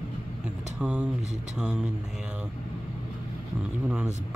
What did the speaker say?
And the tongue, you see the tongue in there. Even on his